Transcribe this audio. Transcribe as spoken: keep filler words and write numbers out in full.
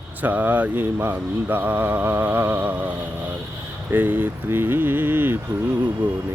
ইমানদার এই ত্রিভুবনে।